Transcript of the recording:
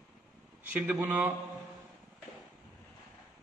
Şimdi bunu.